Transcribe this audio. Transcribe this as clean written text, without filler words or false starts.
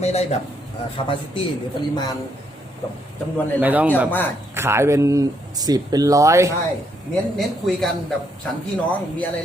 ไม่ได้แบบcapacity หรือปริมาณแบบจำนวนหลายๆ ไม่ต้องแบบ แก้วมาก ขายเป็น10เป็นร้อย ใช่ เน้นคุยกันแบบฉันพี่น้องมีอะไร